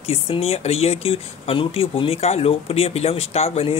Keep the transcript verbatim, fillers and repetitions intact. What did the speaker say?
किसनी अय्यर की अनूठी भूमिका लोकप्रिय फिल्म स्टार बने।